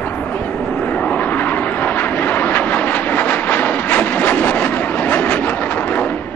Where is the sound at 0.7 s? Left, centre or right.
Left.